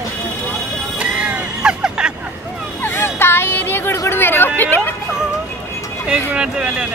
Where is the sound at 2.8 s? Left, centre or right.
Left.